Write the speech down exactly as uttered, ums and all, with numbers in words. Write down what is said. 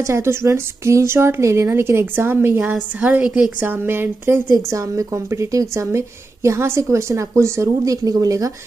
चाहे तो student screenshot ले लेना, लेकिन एग्जाम में यहाँ हर एक एग्जाम में, एंट्रेंस एग्जाम में, कॉम्पिटिटिव एग्जाम में यहाँ से क्वेश्चन आपको ज़रूर देखने को मिलेगा।